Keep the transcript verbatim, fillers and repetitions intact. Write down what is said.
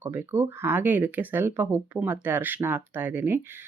ಹಾಕೋಬೇಕು. ಹಾಗೆ ಇದಕ್ಕೆ ಸ್ವಲ್ಪ ಉಪ್ಪು ಮತ್ತು ಅರಿಶಿನ ಹಾಕ್ತಾಯಿದ್ದೀನಿ.